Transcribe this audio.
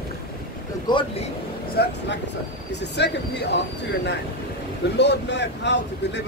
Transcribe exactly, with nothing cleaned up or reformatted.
The godly, like I said, this is Second Peter two and nine. The Lord knoweth how to deliver.